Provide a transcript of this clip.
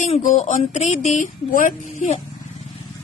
Go on 3-day work.